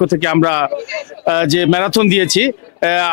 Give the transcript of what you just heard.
থেকে আমরা যে ম্যারাথন দিয়েছি।